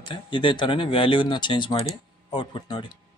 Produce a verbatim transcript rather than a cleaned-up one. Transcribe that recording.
ಇದೇ ಥರನೇ ವ್ಯಾಲ್ಯೂನ ಚೇಂಜ್ ಮಾಡಿ ಔಟ್ಪುಟ್ ನೋಡಿ.